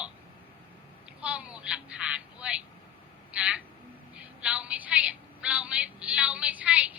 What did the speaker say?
ข้อมูลหลักฐานด้วย นะ เราไม่ใช่